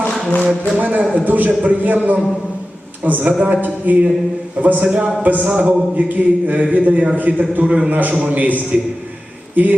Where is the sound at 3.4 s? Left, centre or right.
Right.